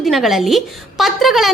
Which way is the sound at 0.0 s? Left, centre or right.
Centre.